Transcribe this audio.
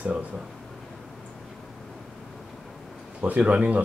Cells? Was he running a